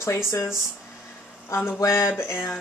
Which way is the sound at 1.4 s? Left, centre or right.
Left.